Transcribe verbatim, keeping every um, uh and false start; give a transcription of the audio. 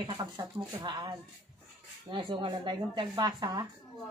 Kakabsat mo kahaan. Nga so nga lang tayo ng tagbasa.